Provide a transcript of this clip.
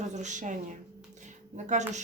Разрушение. Не каже,